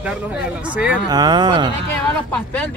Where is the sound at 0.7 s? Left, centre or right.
Centre.